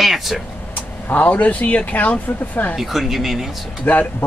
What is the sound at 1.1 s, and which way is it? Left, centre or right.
Speech, left.